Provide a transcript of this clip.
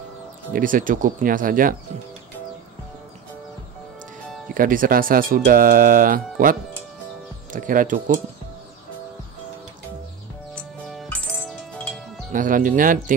Jadi secukupnya saja. Jika dirasa sudah kuat, saya kira cukup. Nah, selanjutnya.